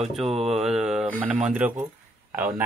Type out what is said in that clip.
ଯାଉଛୁ ମାନେ ମନ୍ଦିରକୁ ଆଉ।